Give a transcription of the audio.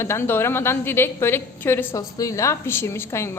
Doğramadan direkt böyle köri sosluyla pişirmiş kayınvalidem.